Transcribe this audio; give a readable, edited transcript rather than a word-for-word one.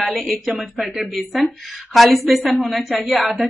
डालें 1 चम्मच भरकर बेसन, खालिस बेसन होना चाहिए। आधा